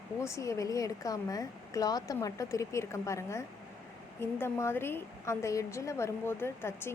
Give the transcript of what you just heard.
ஊசியை வெளியே எடுக்காமல் கிளாத்தை மட்டும் திருப்பி இருக்கேன் பாருங்கள். இந்த மாதிரி அந்த எட்ஜில் வரும்போது தச்சிங்க.